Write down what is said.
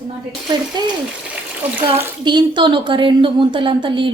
పెడితే ఒక దీంతో ఒక 2 ముంతలంతా నీళ్ళు.